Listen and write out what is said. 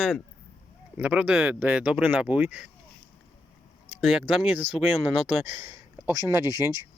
Naprawdę dobry napój. Jak dla mnie zasługują na notę 8 na 10.